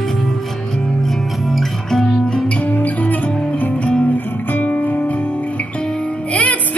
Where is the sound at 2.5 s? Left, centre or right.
Left.